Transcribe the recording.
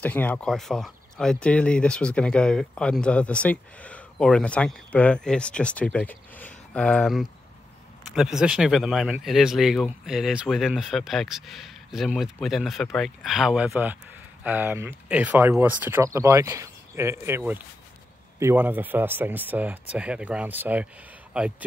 Sticking out quite far. Ideally, this was going to go under the seat or in the tank, but it's just too big. The position of it at the moment, it is legal. It is within the foot pegs, it's within the footbrake. However, if I was to drop the bike, it would be one of the first things to hit the ground. So I